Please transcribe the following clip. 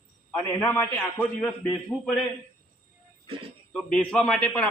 અને એના માટે આખો દિવસ બેસવું પડે, તો બેસવા માટે પણ.